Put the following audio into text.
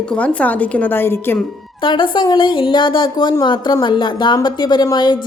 സാധിക്കുന്നതായിരിക്കും. തടസ്സങ്ങളെ ഇല്ലാതാക്കുവാൻ മാത്രമല്ല, ദാമ്പത്യപരമായ